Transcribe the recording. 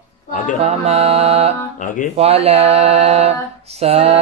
आगे। फमा। आगे। फला।